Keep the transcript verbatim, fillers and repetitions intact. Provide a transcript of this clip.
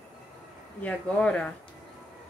E agora,